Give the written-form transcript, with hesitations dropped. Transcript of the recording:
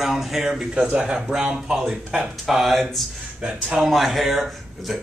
Brown hair because I have brown polypeptides that tell my hair the